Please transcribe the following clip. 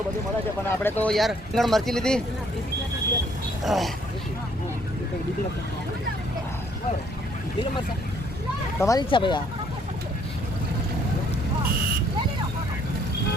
બધું મળે છે, પણ આપણે તો યાર રીંગણ મરચી લીધી. તમારી ઈચ્છા ભૈયા.